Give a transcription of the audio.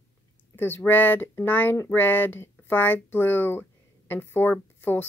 There's red, 9 red, 5 blue, and 4 full